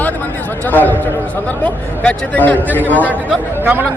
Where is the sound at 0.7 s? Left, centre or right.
Left.